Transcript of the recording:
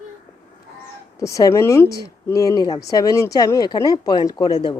তো 7 ইঞ্চ নিয়ে নিলাম। 7 ইঞ্চে আমি এখানে পয়েন্ট করে দেব।